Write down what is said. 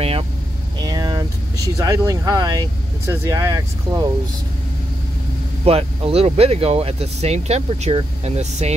Amp, and she's idling high and says the IAC's closed, but a little bit ago at the same temperature and the same